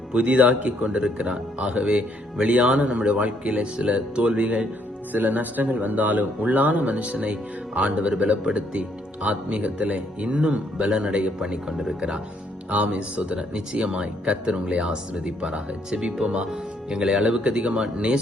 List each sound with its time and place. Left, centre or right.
0.1 s a man's voice: right
0.8 s speech: right
5.1 s a man's voice: right
8.1 s speech: centre
11.9 s a man's voice: right